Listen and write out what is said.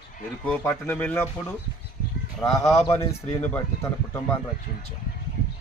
యెరికో పట్టణం వెళ్ళినప్పుడు రాహాబు అనే స్త్రీని బట్టి తన కుటుంబాన్ని రక్షించాడు.